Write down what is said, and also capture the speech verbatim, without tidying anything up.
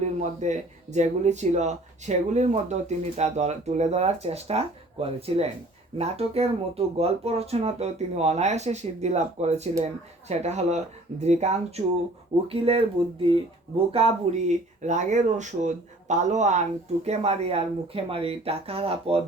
মধ্যে যেগুলি ছিল সেগুলির মধ্যেও তিনি তা তুলে ধরার চেষ্টা করেছিলেন। নাটকের মতো গল্প রচনাতেও তিনি অনায়াসে সিদ্ধি লাভ করেছিলেন। সেটা হলো দৃকাংশু, উকিলের বুদ্ধি, বোকা বুড়ি, রাগের ওষুধ, পালোয়ান, টুকে মারি আর মুখে মারি, টাকার আপদ।